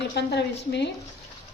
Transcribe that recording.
15-20 minute.